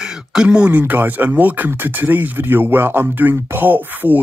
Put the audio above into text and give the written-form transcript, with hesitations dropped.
Good morning guys, and welcome to today's video where I'm doing part 4